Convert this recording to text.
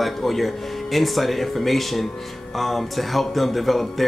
Or your insight and information to help them develop their